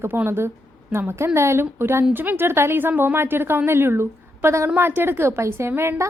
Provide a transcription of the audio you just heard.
പോണത്? നമുക്കെന്തായാലും ഒരു 5 മിനിറ്റ് എടുത്താൽ ഈ സംഭവം മാറ്റിയെടുക്കാവുന്നല്ലേ ഉള്ളൂ. അപ്പോൾ അതങ്ങോട്ട് മാറ്റിയെടുക്കുക, പൈസയും വേണ്ട.